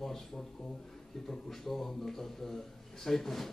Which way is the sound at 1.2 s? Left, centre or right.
Centre.